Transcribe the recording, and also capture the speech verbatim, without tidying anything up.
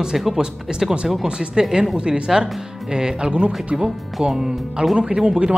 Consejo, pues este consejo consiste en utilizar eh, algún objetivo con algún objetivo un poquito más.